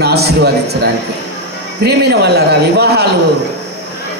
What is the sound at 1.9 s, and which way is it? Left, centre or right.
A man's voice, right.